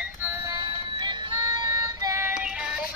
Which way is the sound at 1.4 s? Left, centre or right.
Right.